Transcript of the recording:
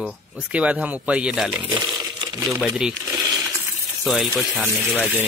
उसके बाद हम ऊपर ये डालेंगे जो बजरी सॉइल को छानने के बाद जो।